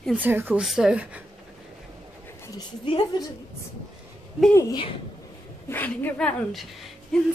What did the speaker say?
In circles, so this is the evidence. Me running around in